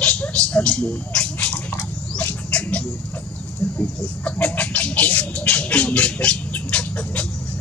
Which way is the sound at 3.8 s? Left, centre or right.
Left.